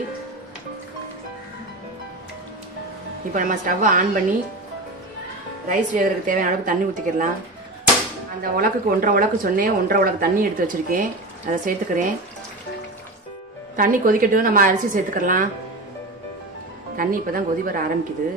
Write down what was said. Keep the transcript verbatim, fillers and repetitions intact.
இப்போ நம்ம ஸ்டவ்வை ஆன் பண்ணி ரைஸ் வேகிறதுக்கு தேவையான அளவுக்கு தண்ணி ஊற்றிக்கிடலாம். அந்த உலக்குக்கு ஒன்றரை உலக்கு சொன்னேன், ஒன்றரை உலக்கு தண்ணி எடுத்து வச்சுருக்கேன், அதை சேர்த்துக்கிறேன். தண்ணி கொதிக்கட்டும், நம்ம அரிசி சேர்த்துக்கலாம். தண்ணி இப்போ தான் கொதி வர ஆரம்பிக்குது.